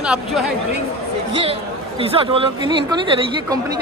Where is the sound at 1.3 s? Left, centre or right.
Centre.